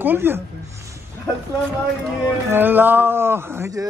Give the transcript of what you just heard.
खोल दिया। असलम भाई। अल्लाह। ये।